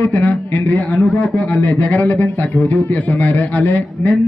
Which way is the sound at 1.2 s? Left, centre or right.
Centre.